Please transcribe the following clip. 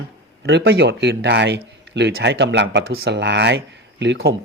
หรือประโยชน์อื่นใด หรือใช้กำลังประทุษร้าย หรือข่ม